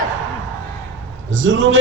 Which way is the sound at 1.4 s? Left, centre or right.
Right.